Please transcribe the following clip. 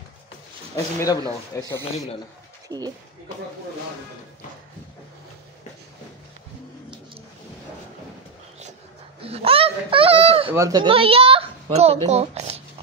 ऐसे मेरा बनाओ, ऐसे अपना नहीं बनाना। ठीक है। भैया को।